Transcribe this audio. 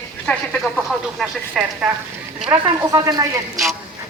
W czasie tego pochodu w naszych sercach. Zwracam uwagę na jedno.